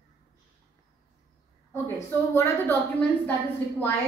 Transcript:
Okay, so what are the documents that is required?